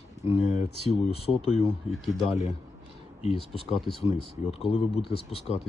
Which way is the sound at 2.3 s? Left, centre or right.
Left.